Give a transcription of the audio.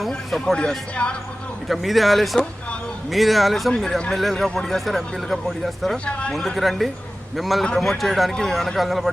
Support చేస్తాం. ఇక మీదే ఆలస్యం, మీదే ఆలస్యం. మీరు ఎమ్మెల్యేలుగా పోటీ చేస్తారు, ఎంపీలుగా పోటీ చేస్తారు, ముందుకు రండి. మిమ్మల్ని ప్రమోట్ చేయడానికి మేము వెనకాల నిలబడి.